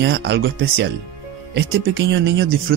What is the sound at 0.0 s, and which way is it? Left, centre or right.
A man's voice, right.